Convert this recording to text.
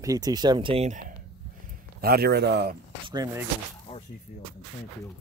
PT-17 out here at Screaming Eagles RC Field in Springfield.